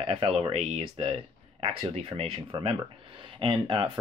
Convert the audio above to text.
FL over AE is the axial deformation for a member. And for